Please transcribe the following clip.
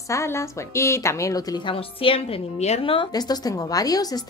Alas, bueno, y también lo utilizamos siempre en invierno. De estos tengo varios. Este